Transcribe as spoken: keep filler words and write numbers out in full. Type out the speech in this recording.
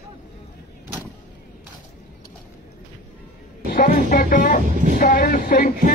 Sub Inspector Sahil Singh.